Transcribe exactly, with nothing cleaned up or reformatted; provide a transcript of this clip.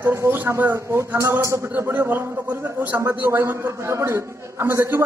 ତୋର କୋଉ କୋଉ ଥାନା ବାଲା ତୋ ପିଠିରେ ପଡ଼ିବେ, ଭଲ ମନ୍ଦ କରିବେ, କୋଉ ସାମ୍ବାଦିକ ଭାଇମାନେ ତୋ ପିଠିରେ ପଡ଼ିବେ, ଆମେ ଦେଖିବୁ।